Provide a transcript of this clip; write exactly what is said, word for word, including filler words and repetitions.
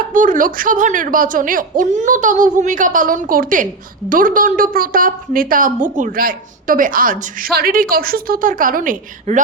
ব্যারাকপুর লোকসভা নির্বাচনে অন্যতম ভূমিকা পালন করতেন দুর্দণ্ড প্রতাপ নেতা মুকুল রায়। তবে আজ শারীরিক অসুস্থতার কারণে।